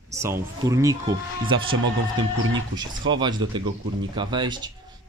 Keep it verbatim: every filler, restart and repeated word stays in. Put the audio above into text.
Są w kurniku i zawsze mogą w tym kurniku się schować, do tego kurnika wejść.